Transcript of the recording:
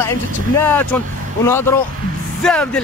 إمتى تبنات، ونهضروا بزاف ديال.